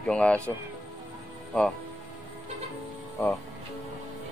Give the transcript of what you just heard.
Yung aso. Oh. Oh.